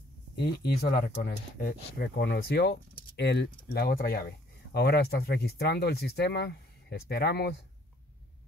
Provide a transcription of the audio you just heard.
Y reconoció la otra llave. Ahora estás registrando el sistema. Esperamos.